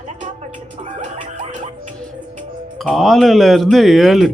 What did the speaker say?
காலையிலேருந்து 7.